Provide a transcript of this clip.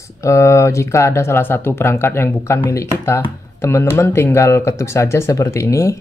Jika ada salah satu perangkat yang bukan milik kita, teman-teman tinggal ketuk saja seperti ini.